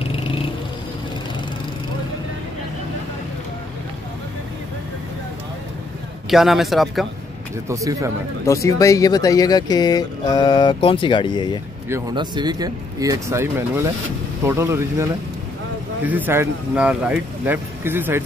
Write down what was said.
क्या नाम है सर आपका? ये तौसीफ़ है। मैं तौसीफ़ भाई, ये बताइएगा कि कौन सी गाड़ी है ये? ये होंडा सिविक है, EXI manual है, टोटल ओरिजिनल है, किसी साइड ना राइट लेफ्ट किसी साइड।